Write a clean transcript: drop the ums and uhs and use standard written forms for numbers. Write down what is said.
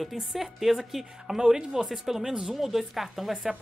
Eu tenho certeza que a maioria de vocês, pelo menos um ou dois cartões vai ser